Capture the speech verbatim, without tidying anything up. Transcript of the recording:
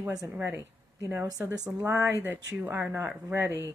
Wasn't ready, you know? So this lie that you are not ready.